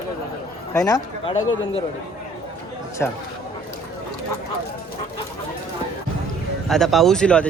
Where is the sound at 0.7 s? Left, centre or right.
Centre.